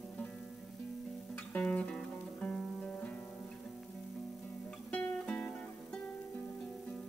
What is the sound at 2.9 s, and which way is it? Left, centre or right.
Guitar, left.